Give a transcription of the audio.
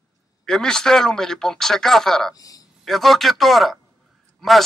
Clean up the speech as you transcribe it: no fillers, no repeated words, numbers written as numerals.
Εμείς θέλουμε λοιπόν ξεκάθαρα, εδώ και τώρα, μαζί.